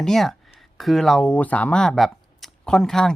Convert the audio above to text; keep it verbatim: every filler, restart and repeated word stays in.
เนี่ยคือเราสามารถแบบค่อนข้าง